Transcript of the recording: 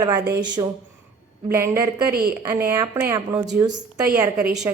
દઈશું. બ્લેન્ડર કરી અને આપણે આપણું જ્યુસ તૈયાર કરી શકીએ.